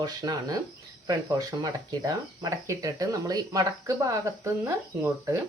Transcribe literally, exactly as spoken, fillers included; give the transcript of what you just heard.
പോർഷനാണ്. Front portion മടക്കിയിടുക. മടക്കിയിട്ടിട്ട് നമ്മൾ ഈ മടക്ക് ഭാഗത്തുനിന്ന് ഇങ്ങോട്ട്.